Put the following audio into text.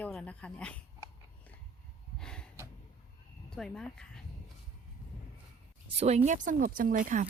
แล้วนะคะเนี่ย สวยมากค่ะ สวยเงียบสงบจังเลยค่ะ